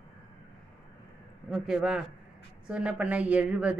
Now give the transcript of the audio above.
ஓகேவா? ஸோ என்ன பண்ண? 70.